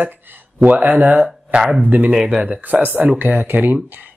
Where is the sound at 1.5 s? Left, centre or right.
Right.